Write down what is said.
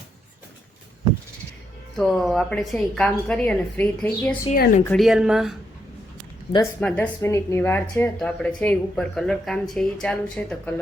તો આપણે છે એ કામ કરી અને ફ્રી થઈ ગયા છીએ અને ઘડિયાળમાં 10માં 10 મિનિટની વાર છે. તો આપણે છે એ ઉપર કલર કામ છે એ ચાલુ છે, તો કલર.